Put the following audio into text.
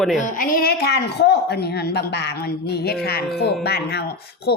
เนี่ย เออ อันนี้เห็ดถ่านโคก อันนี้หั่นบางๆ มันนี่เห็ดถ่านโคกบ้านเฮา โคก